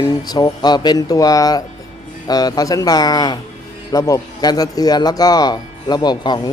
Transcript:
โชเเป็นตัว torsion bar ระบบการสะเทือนแล้วก็ระบบของ